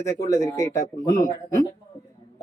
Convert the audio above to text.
कुठल्या तरी काही टाकून म्हणून, हं?